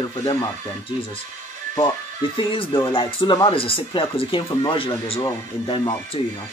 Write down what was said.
For Denmark then, Jesus. But the thing is though, like, Suleiman is a sick player because he came from Nordsjælland as well in Denmark too, you know.